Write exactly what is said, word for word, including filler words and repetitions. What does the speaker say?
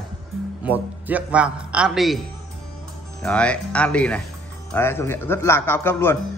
Một chiếc vang Adi. Đấy, Adi này. Đấy, thương hiệu rất là cao cấp luôn.